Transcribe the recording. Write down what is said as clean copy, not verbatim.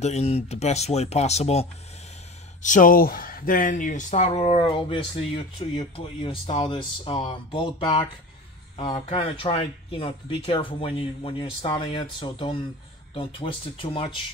In the best way possible. So then you install rotor. Obviously you install this bolt back. Kind of try, you know, to be careful when you're installing it, so don't twist it too much.